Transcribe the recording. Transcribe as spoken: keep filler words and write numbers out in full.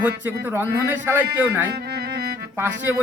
হচ্ছে, কিন্তু রন্ধনের শালায় কেউ নাই। পাশে।